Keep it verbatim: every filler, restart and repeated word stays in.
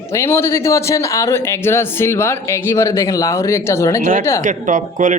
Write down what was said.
তো এই মুহূর্তে দেখতে পাচ্ছেন আরো এক জোড়া সিলভার, একেবারে দেখেন লাহোরের একটা জোড়া নাকি এটা? Top quality.